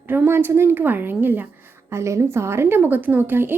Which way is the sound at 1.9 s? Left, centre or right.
Right.